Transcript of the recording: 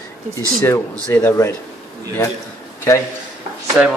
You still see they're red. Yeah. Okay. Same.